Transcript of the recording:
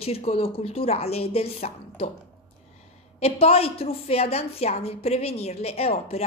Circolo Culturale del Santo. E poi truffe ad anziani, il prevenirle è opera